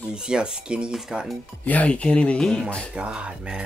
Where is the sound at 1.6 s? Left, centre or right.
Left.